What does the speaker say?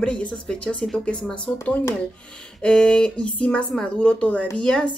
Y esas fechas siento que es más otoñal y sí más maduro todavía.